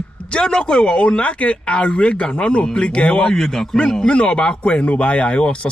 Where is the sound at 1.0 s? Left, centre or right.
Left.